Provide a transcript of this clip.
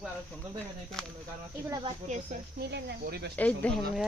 এগুলা বাকি আছে, নিলে না। এই দেখেন।